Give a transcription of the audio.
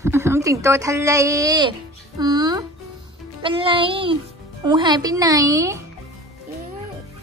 สิงโตทะเล เป็นไร หูหายไปไหน